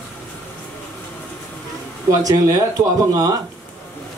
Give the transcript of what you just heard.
Tua ciang le tua banga.